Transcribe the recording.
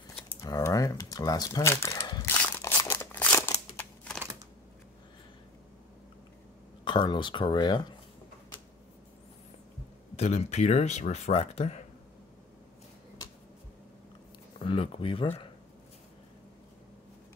All right, last pack. Carlos Correa. Dylan Peters, Refractor. Luke Weaver.